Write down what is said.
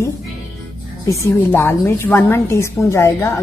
पिसी हुई लाल मिर्च 1-1 टीस्पून जाएगा।